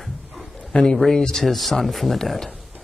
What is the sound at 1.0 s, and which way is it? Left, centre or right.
Speech, centre.